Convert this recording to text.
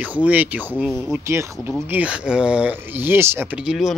У этих, у тех, у других есть определенные.